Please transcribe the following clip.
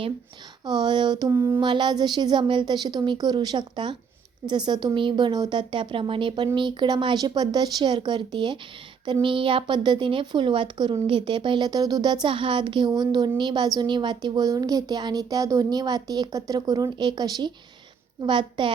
तुम्हाला जशी जमेल तशी तुम्ही करू शकता, जसं तुम्ही बनवतात त्याप्रमाणे. पण मी इकडं माझी पद्धत शेअर करते आहे. तर मी या पद्धतीने फुलवात करून घेते. पहिलं तर दुधाचा हात घेऊन दोन्ही बाजूनी वाती वळून घेते आणि त्या दोन्ही वाती एकत्र करून एक अशी वात तयार.